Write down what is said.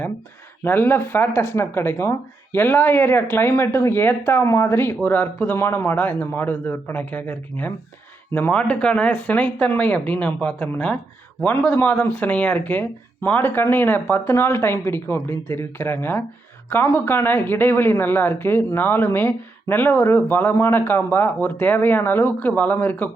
நல்ல ஃபேட்டஸ்னப் கிடைக்கும். எல்லா ஏரியா கிளைமேட்டுக்கும் ஏற்ற மாதிரி ஒரு அற்புதமான மாடாக இந்த மாடு வந்து விற்பனைக்காக இருக்குங்க. இந்த மாட்டுக்கான சினைத்தன்மை அப்படின்னு நம்ம பார்த்தோம்னா 9 மாதம் சினையாக இருக்குது. மாடு கண்ணு 10 நாள் டைம் பிடிக்கும் அப்படின்னு தெரிவிக்கிறாங்க. காம்புக்கான இடைவெளி நல்லா இருக்குது. நாலுமே நல்ல ஒரு வளமான காம்பாக ஒரு தேவையான அளவுக்கு வளம் இருக்க.